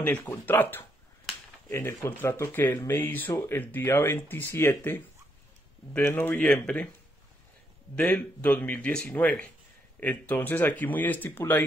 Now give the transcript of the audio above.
En el contrato que él me hizo el día 27 de noviembre del 2019. Entonces aquí muy estipulado.